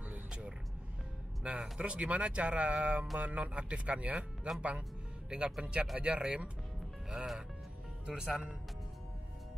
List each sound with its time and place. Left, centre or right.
1.4 s speech: right
8.1 s speech: right